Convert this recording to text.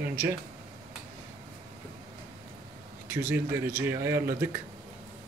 Önce 250 dereceye ayarladık.